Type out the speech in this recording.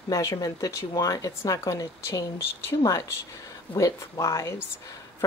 measurement that you want. It's not going to change too much width-wise.